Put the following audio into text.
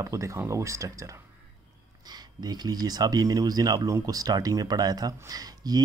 आपको दिखाऊंगा वो स्ट्रक्चर। देख लीजिए साहब, ये मैंने उस दिन आप लोगों को स्टार्टिंग में पढ़ाया था। ये।